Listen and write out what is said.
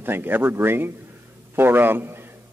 Thank Evergreen for